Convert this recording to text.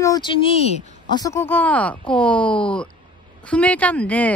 のうちに、あそこが、こう、不明たんで、